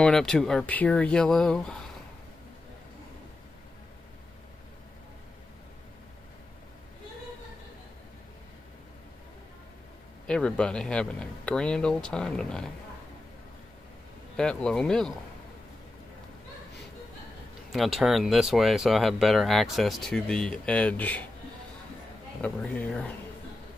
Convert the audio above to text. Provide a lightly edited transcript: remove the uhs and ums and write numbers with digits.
Going up to our pure yellow. Everybody having a grand old time tonight at Lowe Mill. I'll turn this way so I have better access to the edge over here.